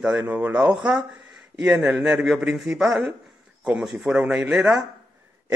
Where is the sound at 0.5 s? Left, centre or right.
Centre.